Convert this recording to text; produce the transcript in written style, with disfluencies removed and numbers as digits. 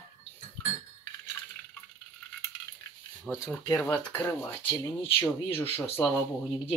Вот вы первооткрыватели. Ничего, вижу, что, слава богу, нигде.